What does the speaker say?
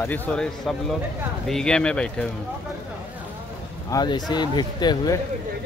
बारिश हो रही, सब लोग भीगे में बैठे हुए हैं। आज ऐसे ही भीगते हुए।